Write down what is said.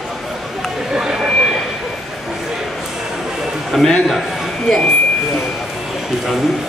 Amanda. Yes. You proud of me?